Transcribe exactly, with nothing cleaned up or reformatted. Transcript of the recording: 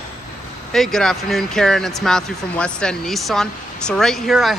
Hey, good afternoon, Karen. It's Matthew from West End Nissan. So right here I